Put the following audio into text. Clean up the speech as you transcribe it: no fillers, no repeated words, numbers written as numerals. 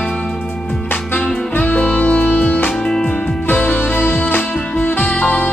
(no speech)